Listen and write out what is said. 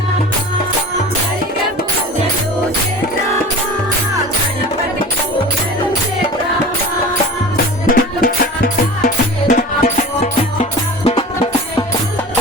గరిక పూజలు చేద్దామా, గణపతి పూజలు చేద్దామా.